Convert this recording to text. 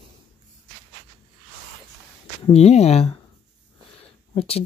Yeah. What you